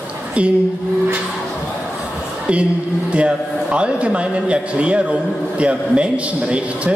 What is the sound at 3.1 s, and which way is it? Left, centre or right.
A man's voice, centre.